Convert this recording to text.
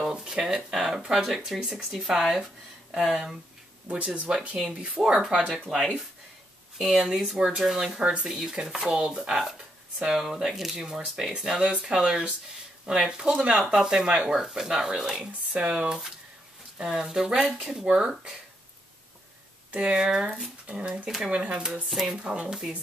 Old kit, Project 365, which is what came before Project Life, and these were journaling cards that you can fold up, so that gives you more space. Now those colors, when I pulled them out, thought they might work, but not really. So the red could work there, and I think I'm going to have the same problem with these.